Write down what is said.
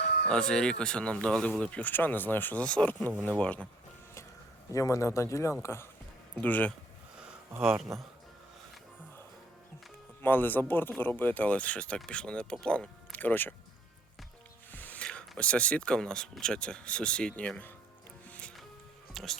А цей рік ось нам дали були плюща, не знаю, що за сорт, ну не важно. Є в мене одна ділянка, дуже гарна. Мали забор тут робити, але щось так пішло не по плану. Коротше, ось ця сітка у нас, виходить, сусідня. Ось.